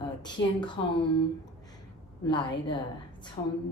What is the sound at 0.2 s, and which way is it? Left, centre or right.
Speech, centre.